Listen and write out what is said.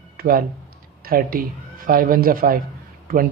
12, 30, 5 1 5, 20.